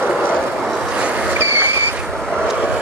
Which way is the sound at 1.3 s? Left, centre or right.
Right.